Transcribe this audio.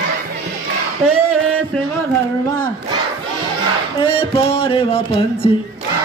ए सेवा घरमा ए परेवा पन्छी।